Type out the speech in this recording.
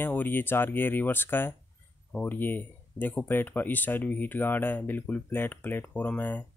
और ये 4 gear reverse का है। और ये देखो प्लेट पर इस साइड भी हीट गार्ड है, बिल्कुल फ्लैट प्लेटफॉर्म है।